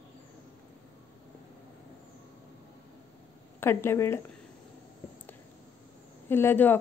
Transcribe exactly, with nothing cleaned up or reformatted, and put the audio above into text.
ಕಡಲೆಬೇಳೆ ಎಲ್ಲದೂ.